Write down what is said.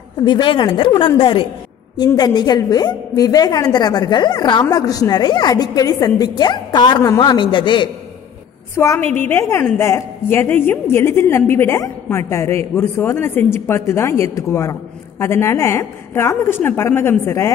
விவேகானந்தர் உணர்ந்தார். இந்த நிகழ்வு விவேகானந்தர் அவர்கள் ராமகிருஷ்ணரை அடிக்கடி சந்திக்க காரணமாக அமைந்தது. சுவாமி விவேகானந்தர் எதையும் எளிதில் நம்பிவிட மாட்டார். ஒரு சோதனை செஞ்சு பார்த்து தான் ஏற்றுக்குவாராம். அதனால் ராமகிருஷ்ண பரமஹம்சரை